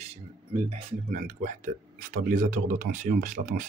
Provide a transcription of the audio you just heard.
من الأحسن يكون عندك واحد stabilisateur de tension باش la tension.